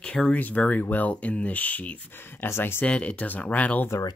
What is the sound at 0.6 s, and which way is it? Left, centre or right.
Speech, left.